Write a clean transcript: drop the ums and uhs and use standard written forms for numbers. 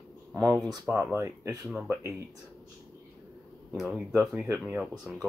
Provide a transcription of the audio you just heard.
Marvel Spotlight, issue number 8. You know, he definitely hit me up with some